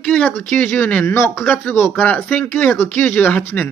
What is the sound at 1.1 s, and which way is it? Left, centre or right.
Speech, left.